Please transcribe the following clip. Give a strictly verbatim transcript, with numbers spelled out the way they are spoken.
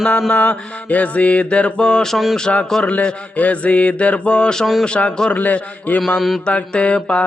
না। এজিদের প্রশংসা করলে, এজিদের প্রশংসা করলে ইমান থাকতে পারে।